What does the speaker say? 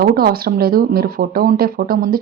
Doubt అవసరం లేదు. మీరు ఫోటో ఉంటే ఫోటో ముందు.